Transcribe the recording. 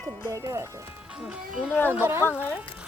내려야 돼. 오늘은 먹방을.